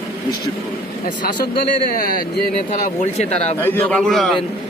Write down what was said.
নিশ্চিত করবে। শাসক দলের যে নেতারা বলছে তারা এই যে বাবুরা। দখল করবেন।